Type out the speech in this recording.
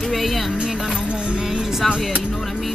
3 a.m. He ain't got no home, man. He just out here, you know what I mean?